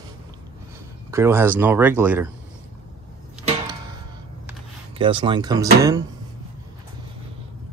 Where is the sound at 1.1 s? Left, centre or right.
Centre.